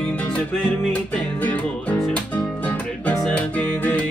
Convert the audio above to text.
No se permite devolución. Compré el pasaje de